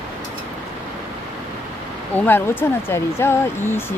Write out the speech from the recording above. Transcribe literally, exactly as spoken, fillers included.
오만 오천 원짜리죠. 이십.